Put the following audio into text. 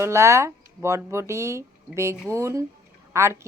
করলা, বরবটি, বেগুন আর কি।